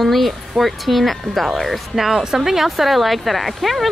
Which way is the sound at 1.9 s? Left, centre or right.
Centre.